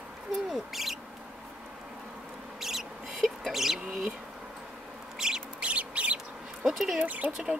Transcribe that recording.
うん。かわいい。落ちるよ、落ちる。